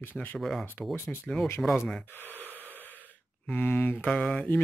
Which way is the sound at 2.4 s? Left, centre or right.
Left.